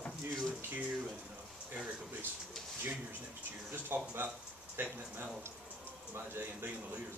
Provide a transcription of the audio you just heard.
You and Q and Eric will be juniors next year. Just talk about taking that mantle from IJ and being the leaders.